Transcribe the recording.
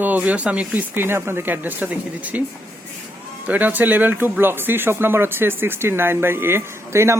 তো ভিউয়ার্স, আমি একটু স্ক্রিনে আপনাদেরকে অ্যাড্রেসটা দেখিয়ে দিচ্ছি। তো এটা হচ্ছে level 2 block C, shop number হচ্ছে 69/A। তো এই।